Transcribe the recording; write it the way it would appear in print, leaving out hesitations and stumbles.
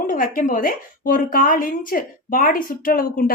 வைக்கும் போதே ஒரு 1/4 இன்ச்சு பாடி சுற்றளவுக்கு.